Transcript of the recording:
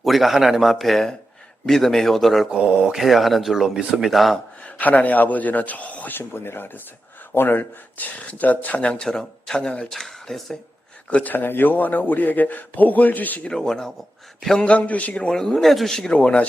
우리가 하나님 앞에 믿음의 효도를 꼭 해야 하는 줄로 믿습니다. 하나님 아버지는 좋으신 분이라 그랬어요. 오늘 진짜 찬양처럼 찬양을 잘 했어요. 그 찬양, 여호와는 우리에게 복을 주시기를 원하고 평강 주시기를 원하고 은혜 주시기를 원하시고.